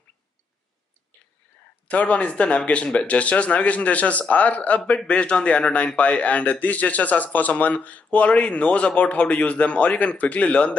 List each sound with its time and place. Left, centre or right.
1.9 s speech: left